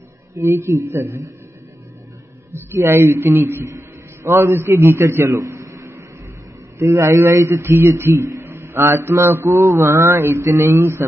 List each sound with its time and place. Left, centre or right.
0.4 s a man's voice: right
2.5 s a man's voice: right
5.6 s a sound: right
6.8 s a man's voice: right